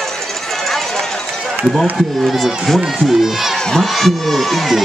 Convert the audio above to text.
The ball carrier, number 22, Mateo Ingo.